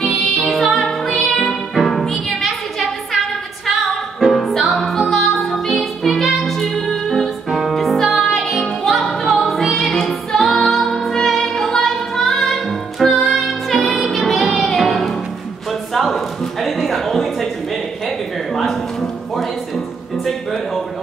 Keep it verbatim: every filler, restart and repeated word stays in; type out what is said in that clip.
These are clear. Leave your message at the sound of the tone. Some philosophies pick and choose, deciding what goes in. It's some take a lifetime, mine take a minute. But Sally, anything that only takes a minute can't be very lasting. For instance, it takes Beethoven.